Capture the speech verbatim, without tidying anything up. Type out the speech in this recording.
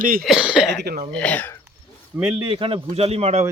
এদিকে না, মেনলি এখানে ভুজালি মারা হয়েছে।